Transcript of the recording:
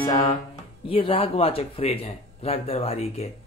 सा। ये रागवाचक फ्रेज हैं राग दरबारी के।